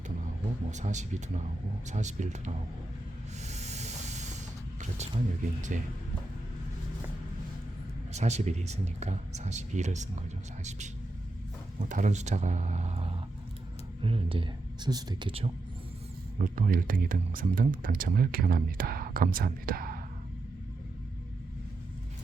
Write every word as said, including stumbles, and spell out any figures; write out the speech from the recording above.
도 나오고 뭐 사십이도 나오고 사십일도 나오고 그렇지만 여기 이제 사십일이 있으니까 사십이를 쓴 거죠. 사십이. 뭐 다른 숫자를 이제 쓸 수도 있겠죠. 로또 일 등, 이 등, 삼 등 당첨을 기원합니다. 감사합니다.